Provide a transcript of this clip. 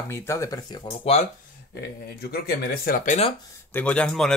Mitad de precio, con lo cual yo creo que merece la pena. Tengo ya el monedero.